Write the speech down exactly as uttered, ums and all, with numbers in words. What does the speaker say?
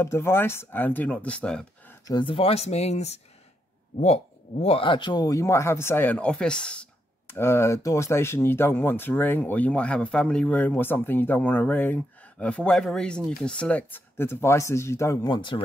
Device and do not disturb. So the device means what, what actual, you might have, say, an office uh, door station you don't want to ring, or you might have a family room or something you don't want to ring. Uh, for whatever reason, you can select the devices you don't want to ring.